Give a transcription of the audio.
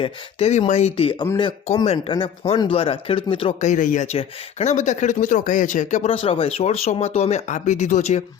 તેવી માહિતી અમને કોમેન્ટ અને ફોન દ્વારા ખેડૂત મિત્રો કહી રહ્યા છે. ઘણા બધા ખેડૂત મિત્રો કહે છે કે પરસરાભાઈ, 1600માં તો અમે આપી દીધો છે.